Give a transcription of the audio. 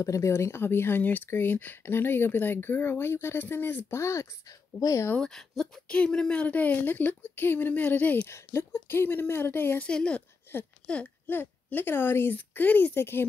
Up in the building, all behind your screen. And I know you're gonna be like, girl, why you got us in this box? Well, look what came in the mail today. Look what came in the mail today. Look what came in the mail today. I said, look, look, look, look, look at all these goodies that came.